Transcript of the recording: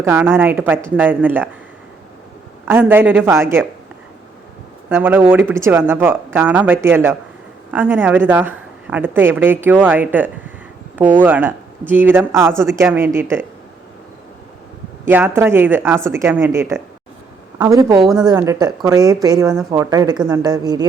കാണാനായിട്ട് പറ്റുന്നുണ്ടായിരുന്നില്ല. അതെന്തായാലും ഒരു ഭാഗ്യം, നമ്മൾ ഓടിപ്പിടിച്ച് വന്നപ്പോൾ കാണാൻ പറ്റിയല്ലോ. അങ്ങനെ അവരിതാ അടുത്ത എവിടേക്കോ ആയിട്ട് പോവുകയാണ്, ജീവിതം ആസ്വദിക്കാൻ വേണ്ടിയിട്ട്, യാത്ര ചെയ്ത് ആസ്വദിക്കാൻ വേണ്ടിയിട്ട്. അവർ പോകുന്നത് കണ്ടിട്ട് കുറേ പേര് വന്ന് ഫോട്ടോ എടുക്കുന്നുണ്ട്, വീഡിയോ.